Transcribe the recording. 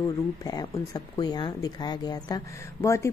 रूप है उन सबको यहाँ दिखाया गया था। बहुत ही।